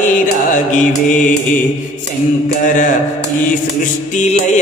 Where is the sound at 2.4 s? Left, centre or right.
Left.